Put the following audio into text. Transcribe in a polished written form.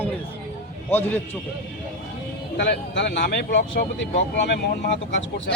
কংগ্রেস অধীরের চোখে। তাহলে নামে ব্লক সভাপতি, বকলমে মোহন মাহাতো কাজ করছে।